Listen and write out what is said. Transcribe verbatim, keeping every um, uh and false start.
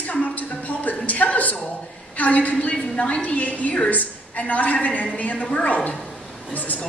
Come up to the pulpit and tell us all how you can live ninety-eight years and not have an enemy in the world. Missus